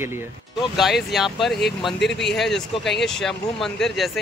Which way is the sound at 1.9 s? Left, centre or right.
Left.